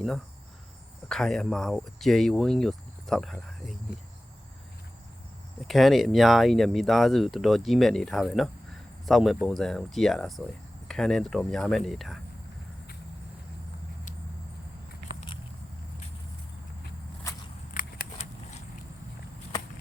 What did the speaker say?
နော်အခိုင်အမာကိုအကျယ်ဝန်းကြီးကိုစောက်ထားတာအိမ်ကြီးအခန်းတွေအများကြီးနဲ့မိသားစုတော်တော်ကြီးမဲ့နေထားပဲနော်စောက်မဲ့ပုံစံကိုကြည့်ရတာဆိုရင်အခန်းထဲတော်တော်များမဲ့နေထား။